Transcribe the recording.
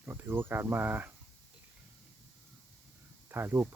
ก็ถือโอกาสมา ถ่ายรูป